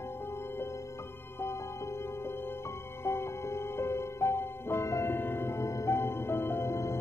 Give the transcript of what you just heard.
(no speech)